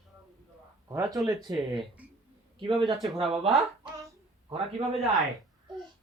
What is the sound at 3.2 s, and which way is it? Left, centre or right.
Speech, right.